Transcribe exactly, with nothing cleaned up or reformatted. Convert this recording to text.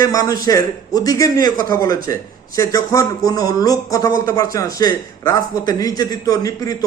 মানুষের অধিকার নিয়ে কথা বলেছে। সে যখন কোনো লোক কথা বলতে পারছে না, সে রাজপথে নির্যাতিত, নিপীড়িত।